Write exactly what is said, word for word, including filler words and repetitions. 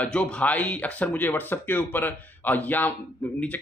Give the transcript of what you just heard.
जो भाई अक्सर मुझे व्हाट्सएप के ऊपर या नीचे।